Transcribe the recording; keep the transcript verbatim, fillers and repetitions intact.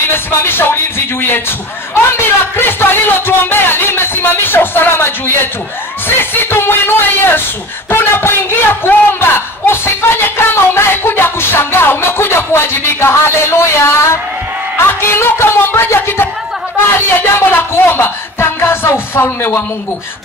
Limesimamisha ulinzi juu yetu. Ombi la Kristo alilotuombea limesimamisha usalama juu yetu. Sisi tumuinue Yesu. Tunapoingia kuomba, usifanye kama unayekuja kushangaa, umekuja kuwajibika. Haleluya! Akiinuka mwombaji akitangaza habari ya jambo la kuomba, tangaza ufalme wa Mungu.